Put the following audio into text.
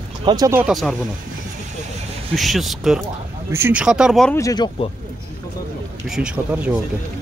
Канча деп атасыңар буну? 340. Үчүнчү катар барбы же жокпу? Үчүнчү катар жок экен.